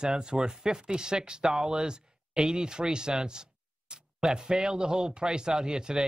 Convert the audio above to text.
We're at $56.83. That failed to hold price out here today.